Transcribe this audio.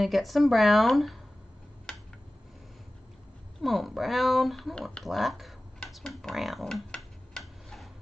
Get some brown. Come on, brown. I don't want black. I just want brown.